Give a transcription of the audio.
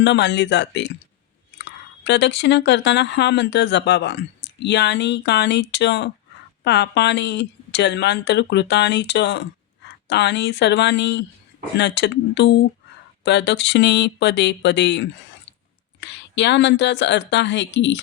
मानली जाते. प्रदक्षिणा करताना हा मंत्र जपावा. यानी कानी च पापानी जन्मांतर कृतानी च तानी सर्वांनी नश्यन्तु प्रदक्षिणे पदे पदे. या मंत्राचा अर्थ आहे की.